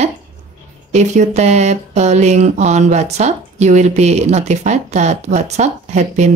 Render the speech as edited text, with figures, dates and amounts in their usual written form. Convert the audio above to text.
If you tap a link on WhatsApp, you will be notified that WhatsApp had been